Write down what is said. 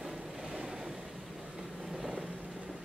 (no speech)